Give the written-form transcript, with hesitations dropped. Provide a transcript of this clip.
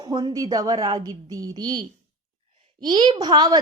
ಹೊಂದಿದವರಾಗಿದ್ದೀರಿ. ಈ ಭಾವ.